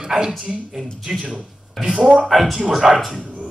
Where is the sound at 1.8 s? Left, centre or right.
Right.